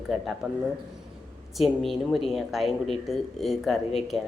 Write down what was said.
കേട്ടോ. അപ്പം ഇന്ന് ചെമ്മീനും മുരിങ്ങക്കായും കൂടിയിട്ട് കറി വെക്കാൻ.